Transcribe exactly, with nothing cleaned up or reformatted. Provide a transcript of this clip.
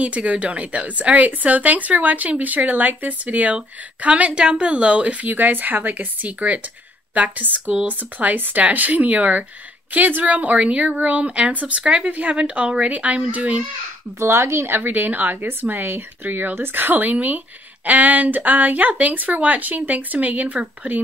Need to go donate those. All right, so thanks for watching. Be sure to like this video. Comment down below if you guys have like a secret back to school supply stash in your kids' room or in your room, and subscribe if you haven't already. I'm doing vlogging every day in August. My three-year-old is calling me. And uh, yeah, thanks for watching. Thanks to Megan for putting